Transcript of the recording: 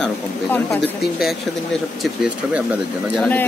আরো কম পেয়ে যাবেন, কিন্তু তিনটা একসাথে নিলে সবচেয়ে বেস্ট হবে আপনাদের জন্য যারা।